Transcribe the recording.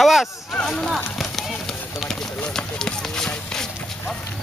Awas.